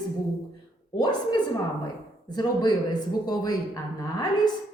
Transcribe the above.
Звук. Ось ми з вами зробили звуковий аналіз.